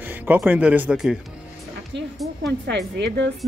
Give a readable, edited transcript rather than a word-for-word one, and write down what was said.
Qual que é o endereço daqui? Aqui, Rua Conde Sarzedas,